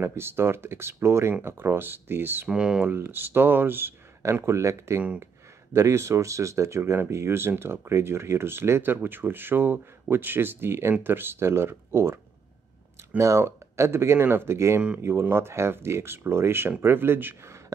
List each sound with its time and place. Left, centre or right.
0.0 s speech: right
2.4 s speech: centre
2.9 s speech: right
4.2 s speech: right
13.2 s speech: right